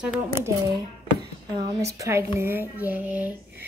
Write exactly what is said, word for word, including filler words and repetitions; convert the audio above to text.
Talk about my day. My mom is pregnant, yay.